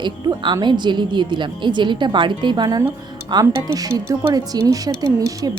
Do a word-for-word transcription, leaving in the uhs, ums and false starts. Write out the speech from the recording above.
একটু আমের জেলি দিয়ে দিলাম। এই জেলিটা বাড়িতেই বানানো। আমটাকে সিদ্ধ করে চিনির সাথে মিশিয়ে।